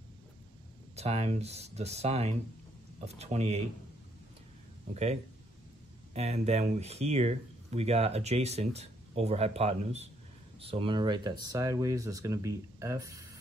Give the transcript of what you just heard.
times the sine of 28, okay? And then here we got adjacent over hypotenuse. So I'm gonna write that sideways. That's gonna be F.